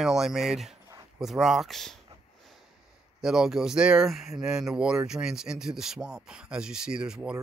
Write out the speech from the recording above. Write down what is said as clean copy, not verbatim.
I made with rocks. That all goes there, and then the water drains into the swamp. As you see, there's water.